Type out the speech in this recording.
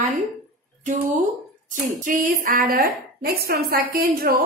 1, 2, 3. 3 is added. Next from second row,